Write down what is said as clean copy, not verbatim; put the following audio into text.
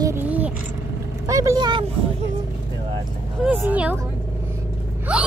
Ой, бля. Молодец. Да ладно. Не съел.